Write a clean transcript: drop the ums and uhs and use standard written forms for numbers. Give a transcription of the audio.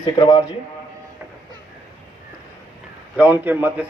सिकरवार जी ground के मध्य।